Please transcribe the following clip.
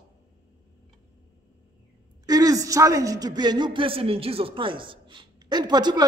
It is challenging to be a new person in Jesus Christ, and particularly.